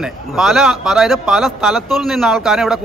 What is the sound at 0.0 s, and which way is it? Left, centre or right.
A man's voice, centre.